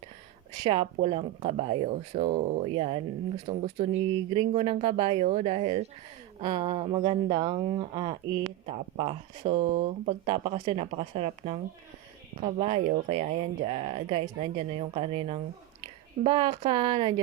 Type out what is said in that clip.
shop, walang kabayo. So, yan. Gustong gusto ni Gringo ng kabayo dahil magandang itapa. So, pagtapa kasi napakasarap ng kabayo. Kaya ayan dyan, guys, nandyan na yung kaninang baka, nandyan.